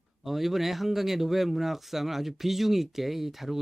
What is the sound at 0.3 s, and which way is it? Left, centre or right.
Speech, centre.